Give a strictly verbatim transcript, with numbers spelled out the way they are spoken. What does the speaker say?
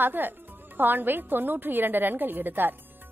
Conway தொன்னூற்றி இரண்டு ரன்கள் எடுத்தார்.